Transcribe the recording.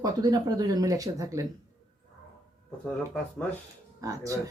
কতদিন আপনারা দুজন মিলে একসাথে থাকলেন? প্রথমে 5 মাস। আচ্ছা।